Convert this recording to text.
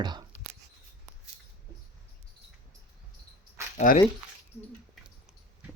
અરે.